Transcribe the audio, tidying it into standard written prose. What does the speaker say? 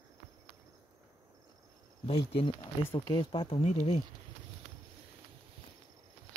Ve, tiene, ¿esto qué es, Pato? Mire, ve.